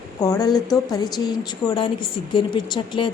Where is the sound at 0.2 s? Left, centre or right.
Centre.